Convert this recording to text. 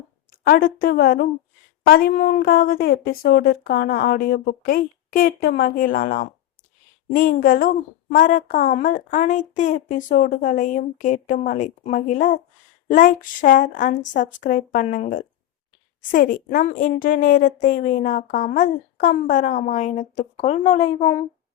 அடுத்து வரும் 13வது எபிசோடிற்கான ஆடியோ புக்கை கேட்டு மகிழலாம். நீங்களும் மறக்காமல் அனைத்து எபிசோடுகளையும் கேட்டு மகிழ like, share and subscribe பண்ணுங்கள். சரி, நம் இன்று நேரத்தை வீணாக்காமல் கம்பராமாயணத்துக்குள் நுழைவோம்.